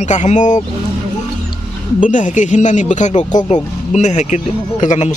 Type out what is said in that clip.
Kahamo bwndai hai khe himnani bwkhak rok kok rok bwndai hai khe kwchangna.